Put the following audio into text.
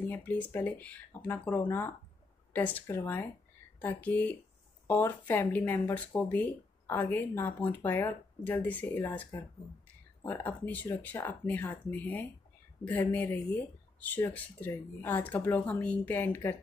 हैं, प्लीज़ पहले अपना कोरोना टेस्ट करवाएं ताकि और फैमिली मेम्बर्स को भी आगे ना पहुंच पाए और जल्दी से इलाज कर पाओ। और अपनी सुरक्षा अपने हाथ में है, घर में रहिए, सुरक्षित रहिए। आज का ब्लॉग हम यहीं पे एंड करते।